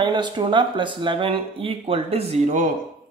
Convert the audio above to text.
Minus 2னா plus 11 equal to 0.